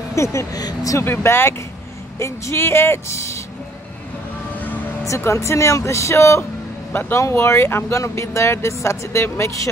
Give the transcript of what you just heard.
To be back in GH to continue the show. But don't worry, I'm gonna be there this Saturday. Make sure.